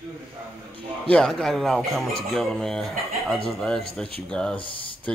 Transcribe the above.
Yeah, I got it all coming together, man. I just ask that you guys stick.